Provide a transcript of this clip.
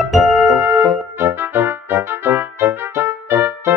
(no speech)